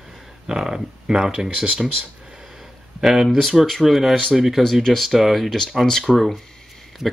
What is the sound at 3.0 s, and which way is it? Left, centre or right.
Speech, centre.